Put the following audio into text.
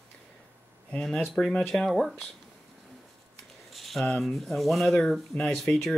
And that's pretty much how it works. One other nice feature